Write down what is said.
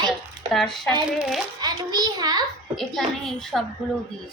তার সাথে And we have এখানে এই সবগুলো দিয়েছে।